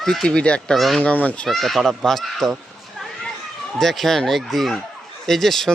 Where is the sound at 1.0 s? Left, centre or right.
Left.